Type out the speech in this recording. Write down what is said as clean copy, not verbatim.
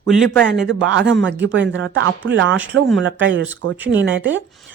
ఉల్లిపాయ అనేది బాగా మగ్గిపోయిన తర్వాత అప్పుడు లాస్ట్లో ములక్కాయ వేసుకోవచ్చు. నేనైతే